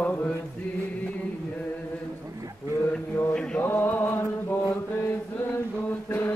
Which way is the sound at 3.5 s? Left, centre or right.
Left.